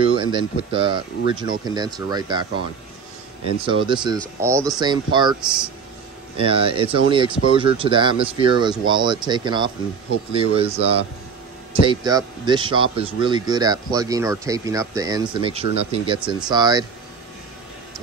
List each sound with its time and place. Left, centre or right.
0.0 s speech: centre
3.6 s speech: centre
11.8 s speech: centre